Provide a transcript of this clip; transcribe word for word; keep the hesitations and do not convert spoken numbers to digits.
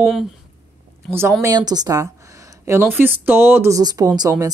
os aumentos, tá? Eu não fiz todos os pontos aumentos.